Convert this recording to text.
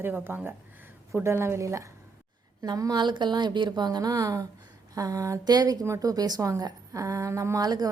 வைப்பாங்க ஃபுட்டெல்லாம் வெளியில். நம்ம ஆளுக்கெல்லாம் எப்படி இருப்பாங்கன்னா, தேவைக்கு மட்டும் பேசுவாங்க. நம்ம ஆளுக்கு.